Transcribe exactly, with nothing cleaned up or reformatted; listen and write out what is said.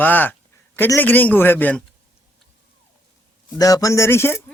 વાહ, કેટલીક રીંગુ હે બેન? દસ પંદર છે.